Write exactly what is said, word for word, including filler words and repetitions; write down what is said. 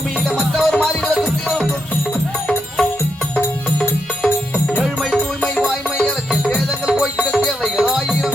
பூமியில மற்றவர் மாறிகளை சுத்தி வரும். ஏழ்மை, தூய்மை, வாய்மை, அரசியல் வேதங்கள் போய்க்கிற தேவைகள் ஆயிரம்.